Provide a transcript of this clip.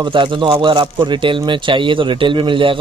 बताता हूँ, अगर आपको रिटेल में चाहिए तो रिटेल भी मिल जाएगा।